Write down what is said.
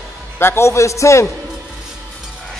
Back over is 10.